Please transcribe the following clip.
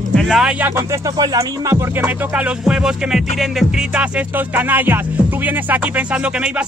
En La Haya contesto con la misma porque me toca los huevos que me tiren de escritas estos canallas. Tú vienes aquí pensando que me ibas